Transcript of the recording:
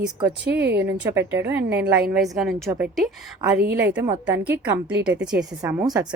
తీసుకొచ్చి నుంచోపెట్టాడు. అండ్ నేను లైన్ వైజ్గా నుంచోపెట్టి ఆ రీల్ అయితే మొత్తానికి కంప్లీట్ అయితే చేసేసాము సక్సెస్.